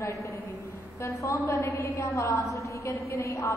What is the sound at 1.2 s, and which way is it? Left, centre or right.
A woman's voice, left.